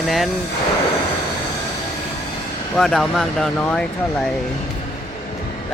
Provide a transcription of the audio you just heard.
แนนซ์ ว่าดาวมากดาวน้อยเท่าไหร่